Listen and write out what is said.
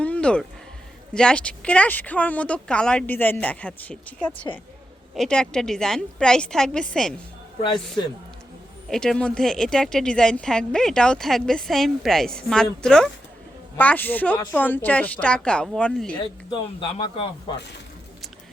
সুন্দর, just crush খাওয়ার মতো কালার ডিজাইন দেখাচ্ছি, ঠিক আছে? এটা একটা ডিজাইন, প্রাইস থাকবে same. Price same. এটার মধ্যে এটা একটা ডিজাইন থাকবে, এটাও থাকবে সেম প্রাইস, মাত্র 550 টাকা অনলি। একদম ধামাকা অফার।